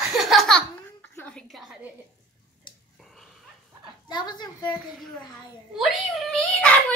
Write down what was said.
I got it. That wasn't fair because you were higher. What do you mean I